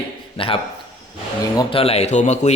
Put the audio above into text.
นะครับ มีงบเท่าไหร่โทรมาคุย